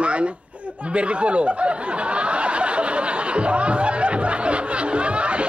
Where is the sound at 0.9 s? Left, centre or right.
Right.